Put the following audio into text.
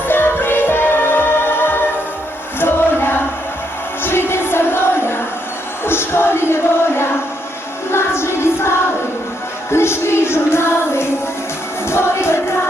Прийде. Доля, вчительська доля, у школі неволя, нас же дістали книжки й журнали, твори Петра.